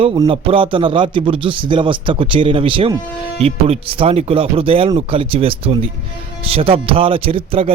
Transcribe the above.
ఉన్న పురాతన రాతి బుర్జు శిథిలావస్థకు చేరిన విషయం ఇప్పుడు స్థానికుల హృదయాలను కలిచివేస్తుంది. శతాబ్దాల చరిత్ర.